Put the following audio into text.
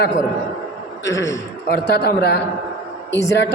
করব। অর্থাৎ আমরা ইজরাটা।